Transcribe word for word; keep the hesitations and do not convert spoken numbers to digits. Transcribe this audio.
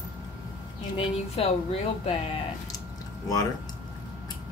And then you felt real bad. Water.